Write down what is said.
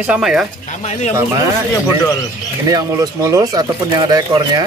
Sama ya? Sama, ini yang mulus, ini yang bondol. Ini yang mulus-mulus ataupun yang ada ekornya.